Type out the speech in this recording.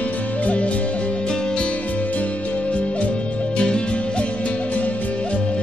(no speech)